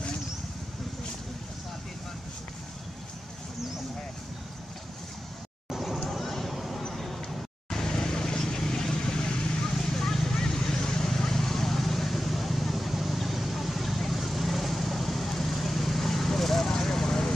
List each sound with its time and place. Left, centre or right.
6.0 s vehicle: centre
6.5 s a sound: centre
7.7 s vehicle: left
9.7 s vehicle: centre